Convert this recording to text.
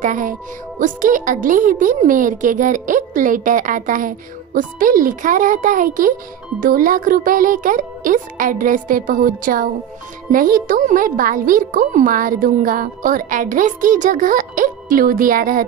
है। उसके अगले ही दिन मेहर के घर एक लेटर आता है। उस पे लिखा रहता है कि 2 लाख रुपए लेकर इस एड्रेस पे पहुंच जाओ, नहीं तो मैं बालवीर को मार दूंगा। और एड्रेस की जगह एक क्लू दिया रहता।